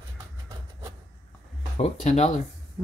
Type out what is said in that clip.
Oh, $10.